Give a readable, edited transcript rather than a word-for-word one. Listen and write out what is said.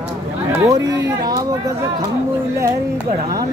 गोरी राव गज खम्ब लहरी गढ़ान।